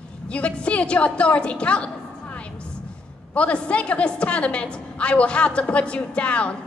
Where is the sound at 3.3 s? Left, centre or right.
Left.